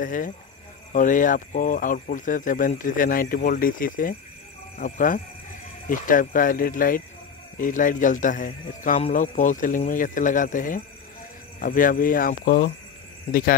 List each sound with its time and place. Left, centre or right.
0.0 s speech: left